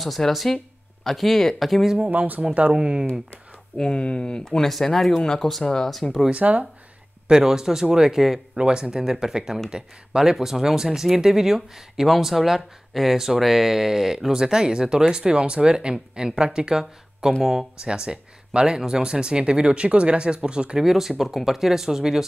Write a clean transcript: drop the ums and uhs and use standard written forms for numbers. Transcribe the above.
A hacer así, aquí mismo vamos a montar un escenario, una cosa así improvisada, pero estoy seguro de que lo vais a entender perfectamente, ¿vale? Pues nos vemos en el siguiente vídeo y vamos a hablar sobre los detalles de todo esto y vamos a ver en práctica cómo se hace, ¿vale? Nos vemos en el siguiente vídeo, chicos. Gracias por suscribiros y por compartir estos vídeos.